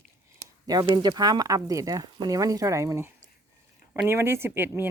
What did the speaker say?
เดี๋ยวเบนจะพามาอัปเดตเด้อวันนี้วันที่เท่าไหร่มื้อนี้ วันนี้วันที่11มี